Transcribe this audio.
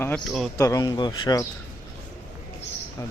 8 ও তরঙ্গ 7।